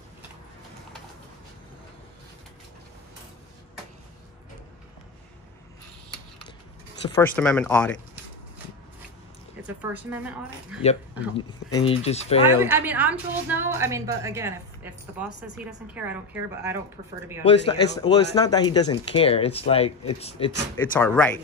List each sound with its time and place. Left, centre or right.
7.0 s speech: centre
9.8 s speech: centre
10.8 s speech: centre
12.5 s a woman's voice: centre
17.4 s speech: centre
20.7 s speech: centre